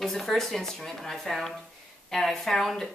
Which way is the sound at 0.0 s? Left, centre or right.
Centre.